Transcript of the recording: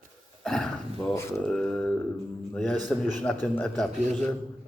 Bo no ja jestem już na tym etapie, że